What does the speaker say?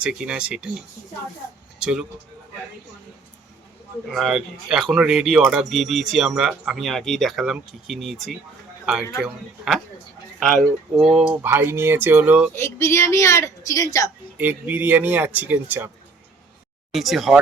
কিনা সেটাই। চলুক। আর এখনও রেডি, অর্ডার দিয়ে দিয়েছি আমরা। আমি আগেই দেখালাম কি কি নিয়েছি আর কেমন। হ্যাঁ, আর ও ভাই নিয়েছে হলো এগ বিরিয়ানি আর চিকেন চাপ। এগ বিরিয়ানি আর চিকেন চাপ নিয়েছি। হট।